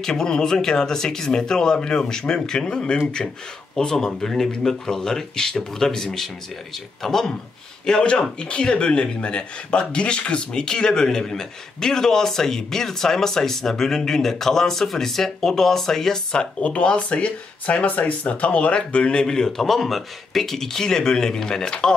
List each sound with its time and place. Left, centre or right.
0.0 s speech: centre
3.7 s speech: centre
7.8 s speech: left
16.6 s speech: left; by 19.6 s centre
19.6 s speech: centre